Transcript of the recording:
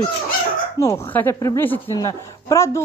Ну, хотя приблизительно. Продукты.